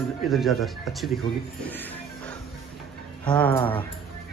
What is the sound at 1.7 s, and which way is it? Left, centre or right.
Music, centre.